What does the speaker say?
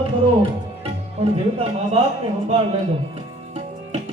કરો, પણ જીવતા મા બાપની સંભાળ લેજો.